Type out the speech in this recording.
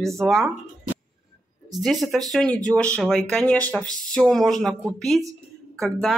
Везла. Здесь это все недешево. И, конечно, все можно купить, когда